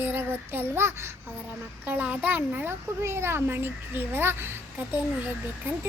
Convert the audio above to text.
ಗೊತ್ತಲ್ವಾ? ಅವರ ಮಕ್ಕಳಾದ ನಳಕುಬೇರ ಮಣಿಗ್ರೀವರ ಕಥೆಯನ್ನು ಹೇಳಬೇಕಂತ.